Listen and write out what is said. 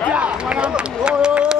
Mwanangu.